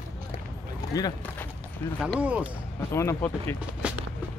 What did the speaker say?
Mira, mira. Saludos. A tomar una foto aquí.